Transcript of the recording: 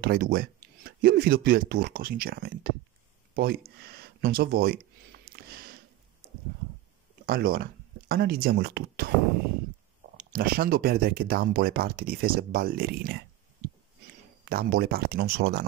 Tra i due. Io mi fido più del turco, sinceramente. Poi, non so voi. Allora, analizziamo il tutto. Lasciando perdere che da ambo le parti difese ballerine. Da ambo le parti, non solo da